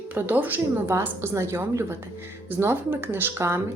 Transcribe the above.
Продовжуємо вас ознайомлювати з новими книжками.